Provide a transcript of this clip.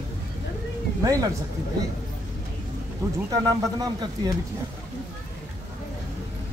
नहीं लड़ सकती भाई, तू झूठा नाम बदनाम करती है बिटिया।